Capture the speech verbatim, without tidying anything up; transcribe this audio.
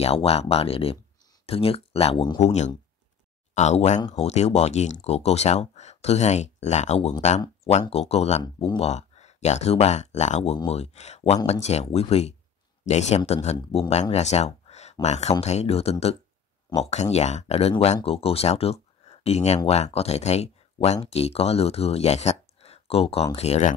Dạo qua ba địa điểm. Thứ nhất là quận Phú Nhuận, ở quán hủ tiếu bò viên của cô Sáu. Thứ hai là ở quận tám, quán của cô Lành bún bò. Và thứ ba là ở quận mười, quán bánh xèo Quý Phi, để xem tình hình buôn bán ra sao mà không thấy đưa tin tức. Một khán giả đã đến quán của cô Sáu trước, đi ngang qua có thể thấy quán chỉ có lưa thưa vài khách. Cô còn khịa rằng.